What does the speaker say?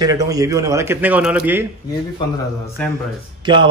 रेटों में ये भी होने वाला है। कितने का होने वाला भैया ये? ये भी 15,000, सेम प्राइस। क्या।